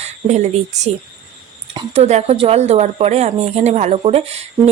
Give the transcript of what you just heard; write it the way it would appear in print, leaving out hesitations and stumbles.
ঢেলে দিচ্ছি। তো দেখো জল দেওয়ার পরে আমি এখানে ভালো করে